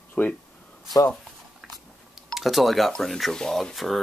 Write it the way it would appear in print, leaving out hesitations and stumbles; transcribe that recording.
Sweet. Well, that's all I got for an intro vlog for